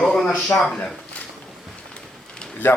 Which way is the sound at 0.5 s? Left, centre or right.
Centre.